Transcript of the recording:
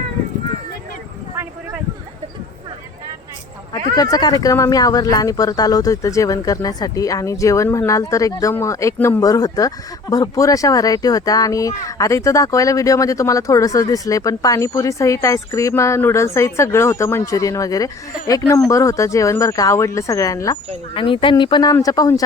तिकडचा कार्यक्रम आम्ही आवरला आणि परत आलो होतो इथं जेवण करण्यासाठी. आणि जेवण म्हणाल तर एकदम एक नंबर होतं. भरपूर अशा व्हरायटी होत्या. आणि आता इथं दाखवायला व्हिडिओमध्ये तुम्हाला थोडंसं दिसलंय, पण पाणीपुरी सहित, ice cream, noodle सहित सगळं होतं, मंचुरियन वगैरे. एक नंबर होतं जेवण बरं का, आवडलं सगळ्यांना. आणि त्यांनी पण आमच्या पाहुणचार.